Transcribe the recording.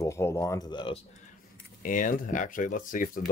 We'll hold on to those. And actually, let's see if the